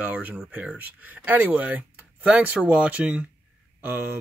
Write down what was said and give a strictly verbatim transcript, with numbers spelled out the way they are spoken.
dollars in repairs. Anyway, thanks for watching. Um,